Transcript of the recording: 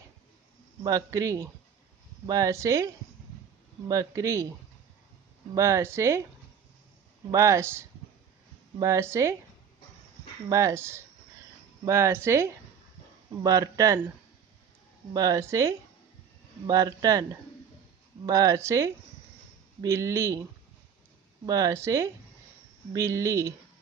बकरी, ब से बकरी, ब से बस, ब से बस, ब से बर्तन, ब से बर्तन, ब से बिल्ली, ब से बिल्ली।